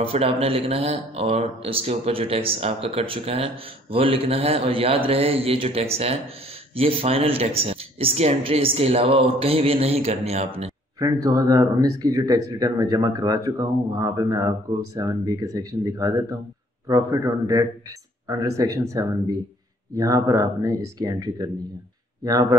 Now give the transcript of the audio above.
Profit आपने लिखना है और उसके ऊपर जो टैक्स आपका कट चुका है वो लिखना है। और याद रहे, ये जो टैक्स है ये फाइनल टैक्स है, इसकी एंट्री इसके अलावा और कहीं भी नहीं करनी आपने। फ्रेंड्स, 2019 की जो टैक्स रिटर्न मैं जमा करवा चुका हूँ, वहाँ पे मैं आपको 7B का सेक्शन दिखा देता हूँ। Profit on debt under section 7B, यहाँ पर आपने इसकी एंट्री करनी है। यहाँ पर।